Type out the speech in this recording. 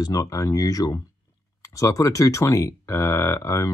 Is not unusual. So I put a 220 ohm